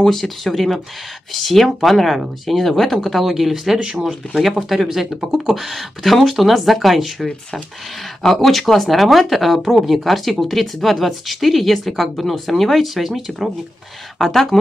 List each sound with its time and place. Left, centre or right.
0.0 s speech: centre
1.9 s speech: centre
3.2 s speech: centre
3.5 s speech: centre
4.4 s speech: centre
8.2 s speech: centre
14.1 s speech: centre